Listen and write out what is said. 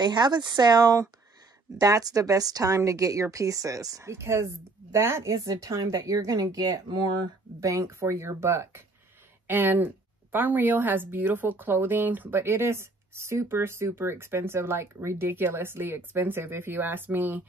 They have a sale, that's the best time to get your pieces, because that is the time that you're going to get more bang for your buck. And Farm Rio has beautiful clothing, but it is super, super expensive, like ridiculously expensive if you ask me.